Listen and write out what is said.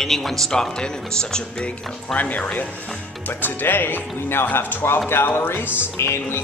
Anyone stopped in. It was such a big crime area. But today, we now have 12 galleries, and we